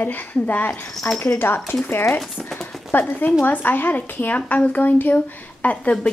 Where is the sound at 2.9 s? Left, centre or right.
Left.